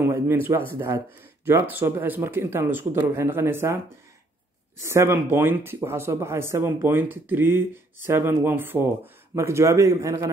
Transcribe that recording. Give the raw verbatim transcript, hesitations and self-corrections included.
It means waaxda saddexaad. Jawaabta soo baxaysa marka intaan la isku daro waxay noqonaysaa seven point, waxaa soo baxaya seven point three seven one four. Marka jawaabahayga maxay noqonaysaa?